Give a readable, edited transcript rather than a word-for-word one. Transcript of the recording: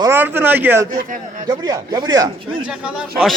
Ardına geldi. Gel buraya, gel buraya.